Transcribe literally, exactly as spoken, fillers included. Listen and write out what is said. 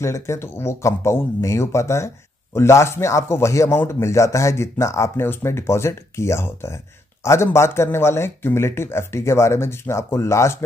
ले लेते हैं तो वो कंपाउंड नहीं हो पाता है और लास्ट में आपको वही अमाउंट मिल जाता है जितना आपने उसमें डिपॉजिट किया होता है। आज हम बात करने वाले हैं क्यूमुलेटिव एफडी के बारे में, जिसमें आपको लास्ट में।